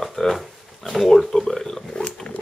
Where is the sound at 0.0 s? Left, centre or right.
Centre.